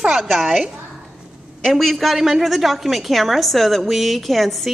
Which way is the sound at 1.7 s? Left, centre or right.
Centre.